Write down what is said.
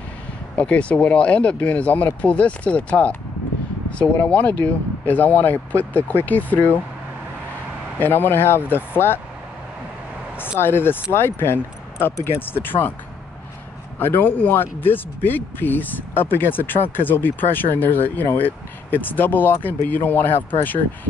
Okay, so what I'll end up doing is I'm going to pull this to the top. So what I want to do is I want to put the Kwikee through, and I'm going to have the flat side of the slide pin up against the trunk. I don't want this big piece up against the trunk because there'll be pressure, and there's a, you know, it's double locking, but you don't want to have pressure.